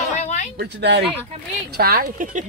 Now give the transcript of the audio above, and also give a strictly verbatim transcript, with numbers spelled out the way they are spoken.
Which daddy? Try.